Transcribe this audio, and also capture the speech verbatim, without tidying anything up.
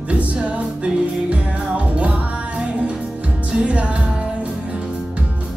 This whole thing, why did I?